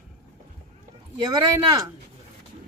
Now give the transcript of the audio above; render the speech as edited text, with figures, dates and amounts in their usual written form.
ఎవరైనా.